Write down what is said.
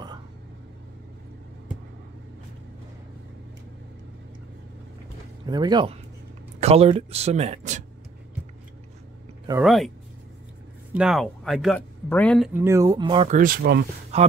And there we go. Colored cement. All right. Now, I got brand new markers from